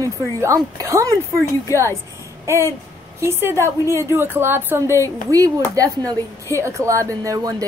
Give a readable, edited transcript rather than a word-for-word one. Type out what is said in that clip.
For you. I'm coming for you guys. And he said that we need to do a collab someday. We will definitely hit a collab in there one day.